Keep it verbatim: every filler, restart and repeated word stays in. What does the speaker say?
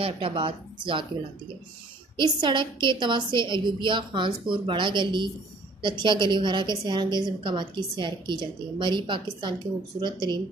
एबटाबाद जाके मिलाती है। इस सड़क के तवस्सुत से अयूबिया, खानसपुर, बड़ा गली, नथिया गली वगैरह के सहर अंगेज़ मकामात की सैर की जाती है। मरी पाकिस्तान के खूबसूरत तरीन।